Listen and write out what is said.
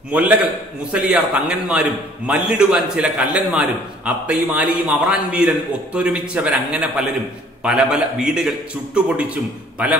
മൊല്ലകൾ മുസലിയാർ തങ്ങന്മാരും മല്ലിടുവാൻ ചില കല്ലന്മാരും അത്തയും ആലിയും അവറാൻ വീരൻ ഒത്തൊരുമിച്ചവരങ്ങനെ പലരും പല പല വീടുകൾ ചുട്ടുപൊടിച്ചും പല